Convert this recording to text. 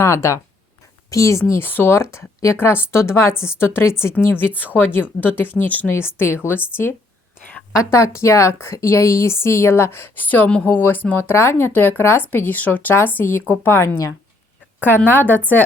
Канада. Пізній сорт, якраз 120-130 днів від сходів до технічної стиглості. А так як я її сіяла 7-8 травня, то якраз підійшов час її копання. Канада – це